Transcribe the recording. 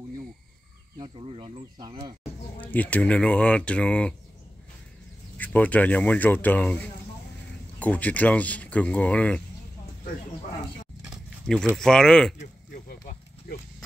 Ib tug no, tus no tsis paub tas yog muab ntsau tag kuj tsis dlaab kawg nkaus. Nyuj fais fab lawm.